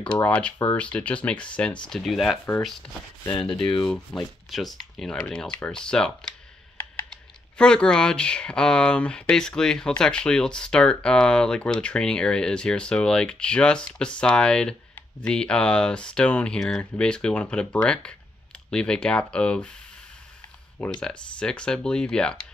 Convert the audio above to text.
Garage first. It just makes sense to do that first than to do like just, you know, everything else first. So for the garage, basically let's start like where the training area is here. So like just beside the stone here, you basically want to put a brick, leave a gap of, what is that, 6, I believe? Yeah.